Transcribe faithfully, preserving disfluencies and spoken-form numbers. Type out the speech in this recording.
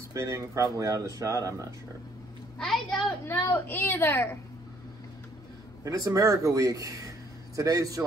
Spinning probably out of the shot, I'm not sure. I don't know either. And it's America Week. Today's July.